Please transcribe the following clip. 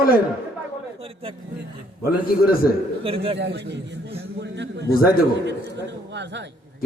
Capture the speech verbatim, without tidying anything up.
বলেন, বলেন কি করেছে? বুঝাই দেবো।